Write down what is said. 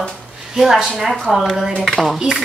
Relaxa, não é cola, galera. Ó. Isso.